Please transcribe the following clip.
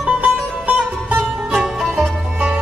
(no speech)